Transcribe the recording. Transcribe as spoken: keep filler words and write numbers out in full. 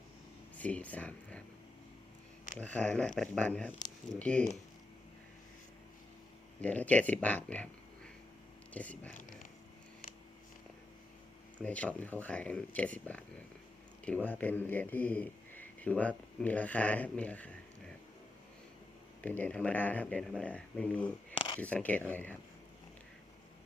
สี่สามนะครับ ราคาณปัจจุบันนะครับ อยู่ที่ เหรียญละเจ็ดสิบบาทนะครับ เจ็ดสิบบาทนะครับ ในช็อปเขาขายกันเจ็ดสิบบาทนะครับถือว่าเป็นเหรียญที่ถือว่ามีราคานะครับมีราคานะครับ เป็นเหรียญธรรมดานะครับเหรียญธรรมดาไม่มีจุดสังเกตอะไรนะครับ